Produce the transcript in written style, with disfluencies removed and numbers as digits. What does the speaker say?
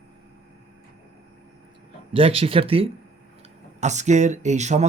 যাই হোক শিক্ষার্থী, আজকের এই সমাজ।